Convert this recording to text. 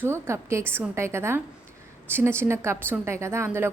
Cup cakes ఉంటాయి కదా, చిన్న చిన్న కప్స్ ఉంటాయి కదా, అందులో.